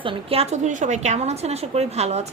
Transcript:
আমি কেয়া চৌধুরী। সবাই কেমন আছেন? আশা করি ভালো আছেন।